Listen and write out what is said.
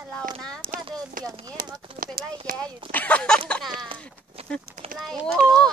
เรานะ ถ้าเดินอย่างเงี้ยก็คือไปไล่แย้อยู่ที่ทุ่งนา ที่ไร่บ้านนอก